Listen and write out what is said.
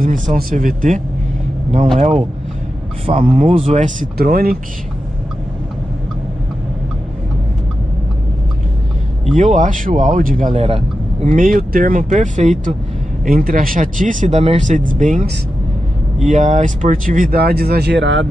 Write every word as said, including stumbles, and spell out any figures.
Transmissão C V T, não é o famoso S-Tronic. E eu acho o Audi, galera, o meio termo perfeito entre a chatice da Mercedes-Benz e a esportividade exagerada.